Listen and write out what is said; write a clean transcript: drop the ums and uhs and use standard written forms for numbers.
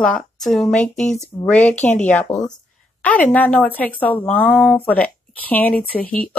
To make these red candy apples. I did not know it takes so long for the candy to heat